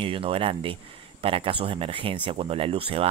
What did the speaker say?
Y uno grande para casos de emergencia cuando la luz se va.